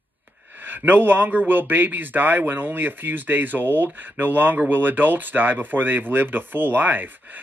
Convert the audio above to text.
No longer will babies die when only a few days old. No longer will adults die before they've lived a full life.